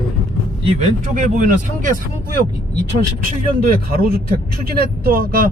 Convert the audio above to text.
이 왼쪽에 보이는 상계 3구역 2017년도에 가로주택 추진했다가